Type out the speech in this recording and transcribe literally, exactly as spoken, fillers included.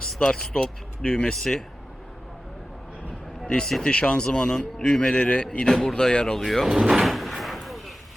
Start stop düğmesi. D C T şanzımanın düğmeleri yine burada yer alıyor.